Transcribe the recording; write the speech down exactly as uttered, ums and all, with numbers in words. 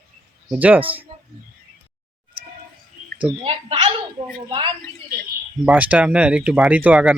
বুঝছস তো? বাঁশটা আপনার একটু বাড়ি তো আকার।